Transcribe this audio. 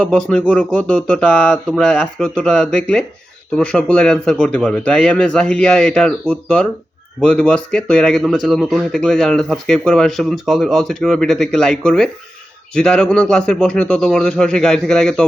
প্রশ্নই করুক, তো উত্তরটা তোমরা আজকের উত্তরটা দেখলে তোমরা সবগুলোর অ্যান্সার করতে পারবে। তো আইয়ামে জাহিলিয়া এটার উত্তর বলে দেবো আজকে। তো এর আগে তোমরা চ্যানেল নতুন হয়ে থাকলে চ্যানেলটা সাবস্ক্রাইব করবে, আর অল সেট করবে, ভিডিও থেকে লাইক করবে। যদি আরও কোনো ক্লাসের প্রশ্ন তো তোমাদের সরাসরি গাইড থেকে লাগে তো।